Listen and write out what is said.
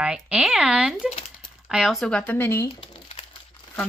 And I also got the mini from